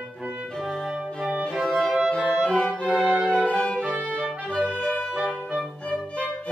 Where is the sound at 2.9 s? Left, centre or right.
Right.